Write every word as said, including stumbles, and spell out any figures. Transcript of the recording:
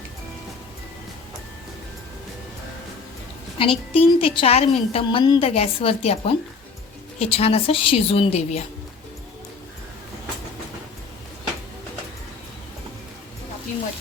आणि तीन ते चार मिनटं मंद गॅसवरती आपण हे छान असं शिजवून देऊया. आपली.